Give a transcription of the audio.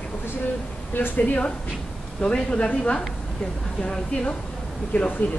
Coges el exterior, lo ves, lo de arriba, hacia el cielo, y que lo gires.